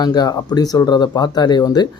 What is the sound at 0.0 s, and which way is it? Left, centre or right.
Speech, centre.